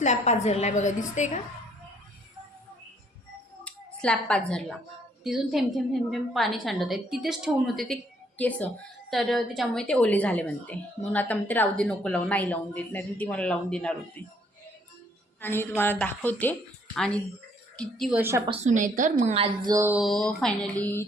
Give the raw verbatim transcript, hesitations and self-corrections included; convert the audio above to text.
Slab पाझरलाय बघा, दिसते का? स्लॅब पाझरला, तिथून थेंब थेंब थेंब थेंब पाणी सांडत आहे. तिथेच ठेवून होते ते केस, तर त्याच्यामुळे ते ओले झाले म्हणते. म्हणून आता म्हणते राहू दे, नको लावून, नाही लावून देत, नाही ती मला लावून देणार होते. आणि तुम्हाला दाखवते आणि किती वर्षापासून आहे. तर मग आज फायनली.